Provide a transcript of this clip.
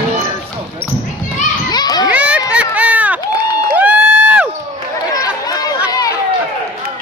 Yeah! Woo!